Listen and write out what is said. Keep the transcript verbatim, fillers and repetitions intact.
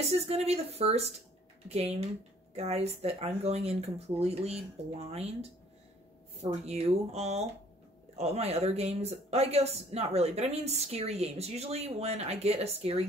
This is gonna be the first game, guys, that I'm going in completely blind for you all. All my other games, I guess not really, but I mean scary games. Usually when I get a scary